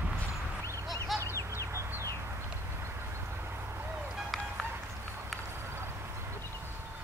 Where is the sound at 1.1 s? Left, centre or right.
Left.